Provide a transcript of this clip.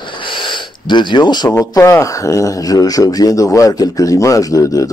De Dieu, on ne se moque pas. Je viens de voir quelques images de